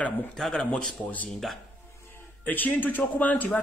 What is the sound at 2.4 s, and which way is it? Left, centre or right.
Speech, left.